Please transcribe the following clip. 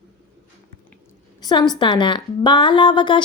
സംസ്ഥാന ബാലാവകാശ